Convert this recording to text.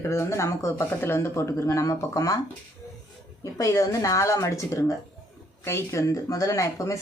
இருக்கிறது வந்து நமக்கு பக்கத்தில் வந்து போட்டுக்கிறோங்க, நம்ம பக்கமாக. இப்போ இதை வந்து நாலாக மடிச்சுக்கிறோங்க கைக்கு வந்து. முதல்ல நான் எப்போவுமே.